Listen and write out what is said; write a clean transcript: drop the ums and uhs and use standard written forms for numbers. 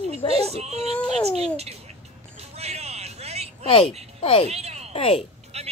Let's get to it. Right on, right? Hey, hey, hey.